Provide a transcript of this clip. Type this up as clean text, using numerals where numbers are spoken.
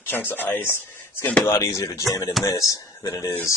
Chunks of ice. It's going to be a lot easier to jam it in this than it is.